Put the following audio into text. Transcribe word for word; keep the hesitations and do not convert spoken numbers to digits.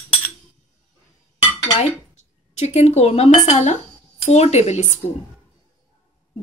White chicken korma masala four tablespoon.